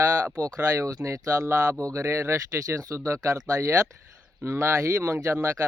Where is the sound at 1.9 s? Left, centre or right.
Right.